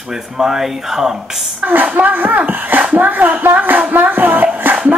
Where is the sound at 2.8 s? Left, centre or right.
Right.